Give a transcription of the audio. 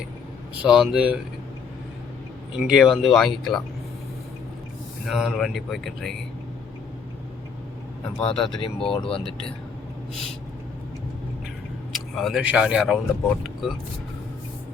So வந்து இங்கே வந்து வாங்கிக்கலாம். இன்னொரு வண்டி போய்கிட்டு இருக்கு. நான் பார்த்தா தெரியும் போர்டு வந்துட்டு வந்து ஷானி அரவுண்ட் போர்ட்டுக்கு.